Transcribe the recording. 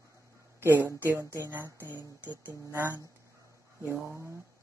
Okay, unti-unti natin titingnan yung